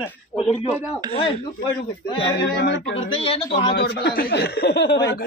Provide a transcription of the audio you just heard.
पकड़ लियो। ओए ओए रुक, ओए मैंने पकड़ते ही है ना तो हाथ जोड़ बला। ओए।